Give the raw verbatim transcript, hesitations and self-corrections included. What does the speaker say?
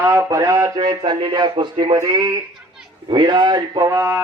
बऱ्याच वेळ चाललेल्या कुस्तीमध्ये विराज पवार.